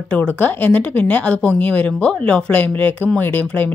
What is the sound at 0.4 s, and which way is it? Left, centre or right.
Speech, left.